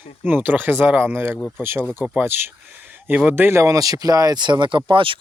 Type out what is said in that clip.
Ну, трохи зарано якби почали копати. І водилля воно чіпляється на копачку.